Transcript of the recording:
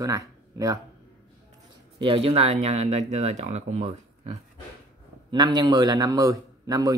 Số này, được không? Bây giờ chúng ta nhân, chúng ta chọn là con 10. 5 nhân 10 là 50, 50.